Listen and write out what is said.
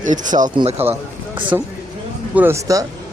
Etkisi altında kalan kısım. Burası da.